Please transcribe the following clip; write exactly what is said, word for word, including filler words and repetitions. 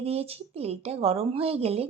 দিয়েছি। তেলটা গরম হয়ে গেলে।